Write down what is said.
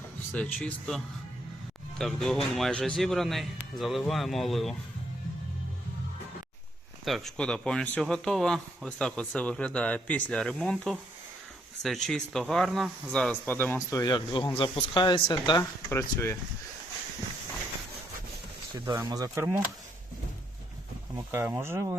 Все чисто. Так, двигун майже зібраний. Заливаємо оливу. Так, Шкода повністю готова. Ось так оце виглядає після ремонту. Все чисто, гарно. Зараз продемонструю, як двигун запускається та працює. Сідаємо за кермо, вмикаємо живлення.